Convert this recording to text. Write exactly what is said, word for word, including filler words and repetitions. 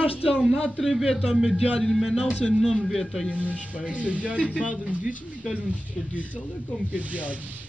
Është na tre veta me djalin me na ose nën veta jemi në shpaj, se djali i madh në diq mi kalun çdo ditë, dhe kom ke djalin.